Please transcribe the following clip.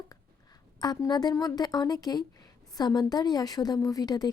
আপনাদের মধ্যে অনেকেই সামান্তার ইয়াশোদা মুভিটা।